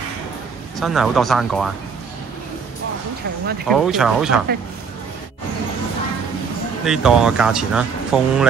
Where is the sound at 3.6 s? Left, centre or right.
Centre.